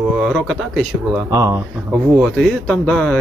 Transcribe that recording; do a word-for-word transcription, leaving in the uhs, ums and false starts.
Рок-атака еще была. А, ага. Вот, и там, да,